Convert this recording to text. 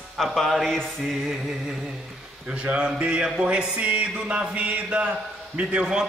Aparecer. Eu já andei aborrecido na vida, me deu vontade.